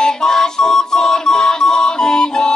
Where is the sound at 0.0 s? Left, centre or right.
Centre.